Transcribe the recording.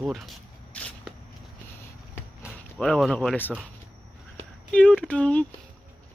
Good. What I want over there, so. You do.